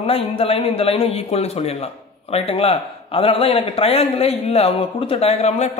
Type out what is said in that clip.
இந்த லைனும் இந்த லைனும் ஈக்குவல்னு சொல்லிடலாம், ரைட்டுங்களா? அதனால தான் எனக்கு ட்ரையாங்கிளே இல்லை, அவங்க கொடுத்த டயக்ராமில்.